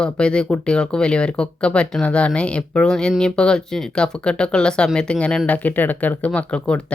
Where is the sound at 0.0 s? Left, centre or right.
Centre.